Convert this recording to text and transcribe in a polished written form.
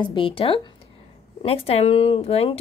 Beta. Next I am going